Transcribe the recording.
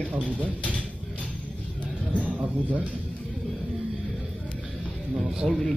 AWD? AWD? No, all wheel.